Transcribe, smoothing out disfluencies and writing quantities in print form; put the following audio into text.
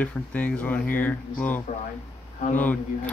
Different things on here. Little.